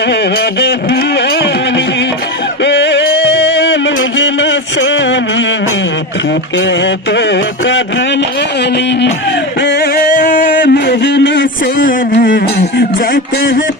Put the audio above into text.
শুৱনি, অ মোৰ নাচনী, থাকে পকা ধাননি, অ মোৰ নাচনী, জাকে।